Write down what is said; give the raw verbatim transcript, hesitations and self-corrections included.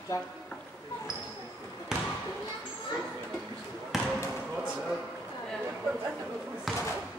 Tak.